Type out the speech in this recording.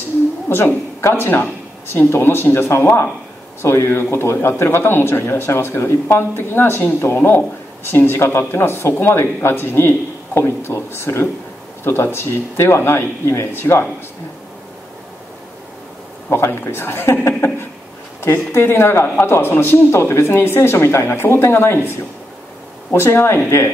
もちろんガチな神道の信者さんはそういうことをやってる方ももちろんいらっしゃいますけど、一般的な神道の信じ方っていうのはそこまでガチにコミットする人たちではないイメージがありますね。わかりにくいですかね。決定的な、あとはその神道って別に聖書みたいな経典がないんですよ。教えがないんで。